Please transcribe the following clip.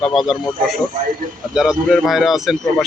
বাজার মোড় দর্শক। আর যারা দূরের ভাইরা আছেন, প্রবাসী।